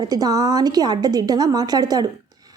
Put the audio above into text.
ప్రతిదానికి అడ్డదిడ్డంగా మాట్లాడతాడు.